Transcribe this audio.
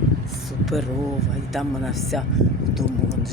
Суперова. І там вона вся у тому вон.